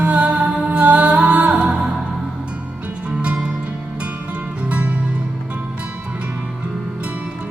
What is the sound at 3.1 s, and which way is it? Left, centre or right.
Music, right.